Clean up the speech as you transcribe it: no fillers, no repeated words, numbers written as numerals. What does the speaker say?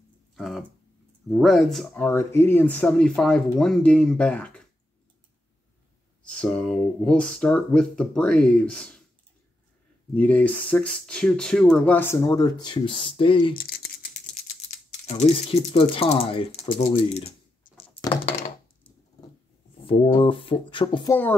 Reds are at 80-75, one game back. So we'll start with the Braves. Need a 6-2-2 or less in order to stay, at least keep the tie for the lead. 4, 4, triple four.